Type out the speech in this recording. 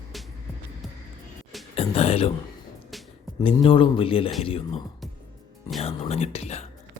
എന്തായാലും നിന്നോളം വലിയ ലഹരിയൊന്നും ഞാൻ നുണഞ്ഞിട്ടില്ല.